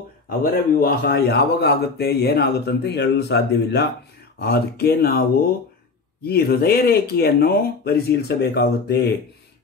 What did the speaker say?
ಅವರ ವಿವಾಹ ಯಾವಾಗ ಆಗುತ್ತೆ, ಏನಾಗುತ್ತೆ ಅಂತ ಹೇಳಲು ಸಾಧ್ಯವಿಲ್ಲ. ಅದಕ್ಕೆ ನಾವು ಈ ಹೃದಯ ರೇಖೆಯನ್ನು ಪರಿಶೀಲಿಸಬೇಕಾಗುತ್ತೆ.